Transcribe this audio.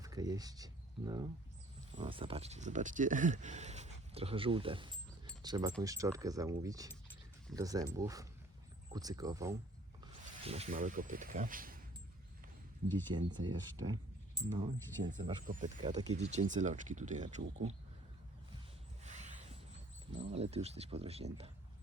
Jeść. No. O, zobaczcie, zobaczcie. Trochę żółte. Trzeba jakąś szczotkę zamówić do zębów. Kucykową. Tu masz małe kopytka. Dziecięce jeszcze. No, dziecięce masz kopytka. Takie dziecięce loczki tutaj na czółku. No, ale ty już jesteś podrośnięta.